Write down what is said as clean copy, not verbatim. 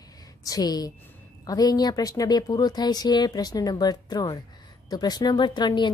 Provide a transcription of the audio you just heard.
છે. હવે અહીંયા પ્રશ્ન 2 પૂરો થાય છે. પ્રશ્ન નંબર 3. તો પ્રશ્ન નંબર 3ની.